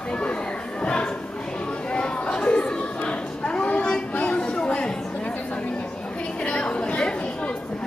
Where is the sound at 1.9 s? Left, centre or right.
Left.